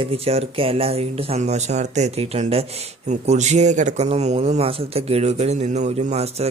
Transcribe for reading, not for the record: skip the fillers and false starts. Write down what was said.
ലഭിച്ചവർക്ക് എല്ലാം വീണ്ടും സന്തോഷ വാർത്ത എത്തിയിട്ടുണ്ട്. കുടിശ്ശിക കിടക്കുന്ന 3 മാസത്തെ ഗഡുക്കളിൽ നിന്നും ഒരു മാസത്തെ.